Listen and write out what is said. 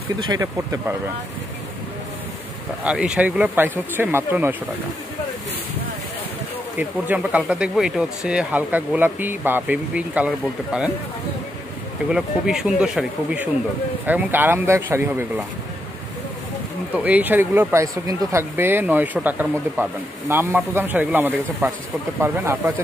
কিন্তু শাড়িটা পরতে পারবেন। আর এই শাড়িগুলোর প্রাইস হচ্ছে মাত্র 900 টাকা। এরপর যে আমরা কালারটা দেখবো, এটা হচ্ছে হালকা গোলাপি বা baby pink colour বলতে পারেন। এগুলো খুবই সুন্দর শাড়ি, খুবই সুন্দর, এমনকি আরামদায়ক শাড়ি হবে এগুলো। তো এই শাড়িগুলোর প্রাইসও কিন্তু থাকবে 900 টাকার মধ্যে পাবেন। নাম মাত্র দাম শাড়িগুলো আমাদের কাছে পারচেস করতে পারবেন। আপনারা।